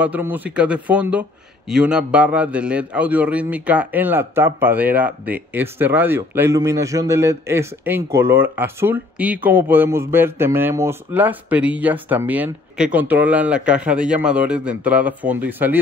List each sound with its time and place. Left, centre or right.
0.0 s a man's voice: centre